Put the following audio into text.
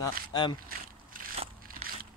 M.